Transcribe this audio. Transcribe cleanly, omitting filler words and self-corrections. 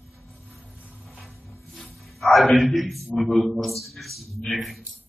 I believe we will continue to make